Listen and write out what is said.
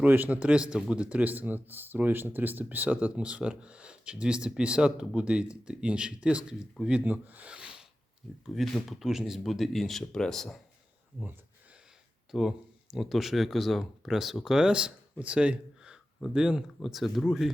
Настроїш на 300, буде 300, настроїш на 350 атмосфер чи 250, то буде інший тиск, відповідно потужність буде інша преса. От. То, ото, що я казав, прес ОКС, оцей один, оце другий.